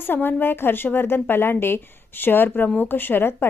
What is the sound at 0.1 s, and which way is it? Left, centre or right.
A woman's voice, left.